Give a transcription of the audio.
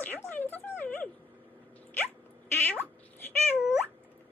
아욱이라는 채소예요. 아우! 아우!